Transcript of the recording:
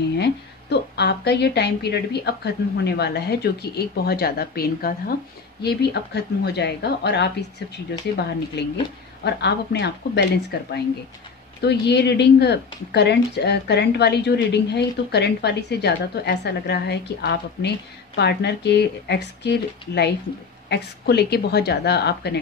हैं, तो आपका ये टाइम पीरियड भी अब ख़त्म होने वाला है, जो कि एक बहुत ज़्यादा पेन का था, ये भी अब ख़त्म हो जाएगा और आप इस सब चीज़ों से बाहर निकलेंगे और आप अपने आप को बैलेंस कर पाएंगे। तो ये रीडिंग करंट वाली जो रीडिंग है, तो करंट वाली से ज़्यादा तो ऐसा लग रहा है कि आप अपने पार्टनर के एक्स के लाइफ, एक्स को लेके बहुत ज़्यादा आप कनेक्ट।